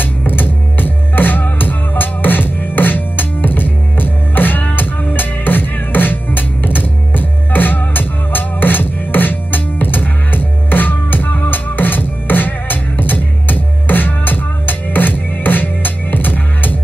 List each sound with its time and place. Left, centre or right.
0.3 s music: left